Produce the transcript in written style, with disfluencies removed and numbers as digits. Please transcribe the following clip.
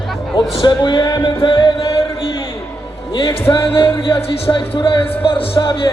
Potrzebujemy tej energii. Niech ta energia dzisiaj, która jest w Warszawie,